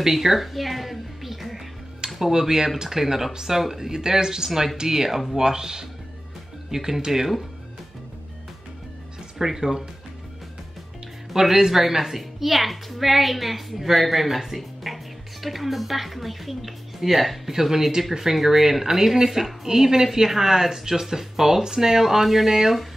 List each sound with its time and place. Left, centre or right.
0.0 s speech: centre
2.1 s speech: centre
9.4 s speech: centre
11.3 s a woman's voice: centre